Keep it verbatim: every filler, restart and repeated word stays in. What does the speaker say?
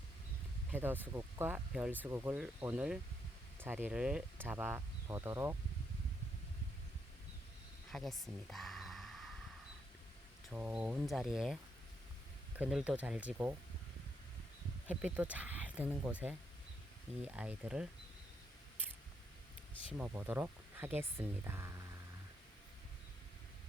페더수국과 별수국을 오늘 자리를 잡아 보도록 하겠습니다. 좋은 자리에 그늘도 잘 지고 햇빛도 잘 드는 곳에 이 아이들을 심어 보도록 하겠습니다.